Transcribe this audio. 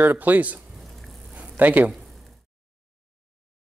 To please. Thank you.